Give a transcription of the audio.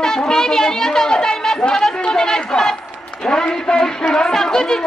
警備ありがとうございます。よろしくお願いします。昨日。